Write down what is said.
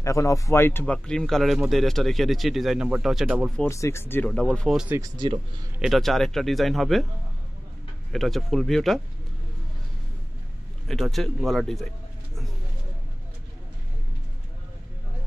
এখন off white বা cream কালারের মধ্যে এই ড্রেসটা দেখিয়ে দিচ্ছি। ডিজাইন নাম্বারটা হচ্ছে 4460, 4460। এটা হচ্ছে আরেকটা ডিজাইন হবে। এটা হচ্ছে ফুল ভিউটা, এটা হচ্ছে গলার ডিজাইন।